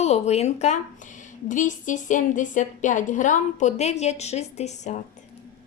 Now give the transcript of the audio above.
Половинка 275 грам по 9,60.